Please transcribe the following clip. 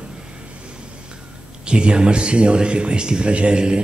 Chiediamo al Signore che questi flagelli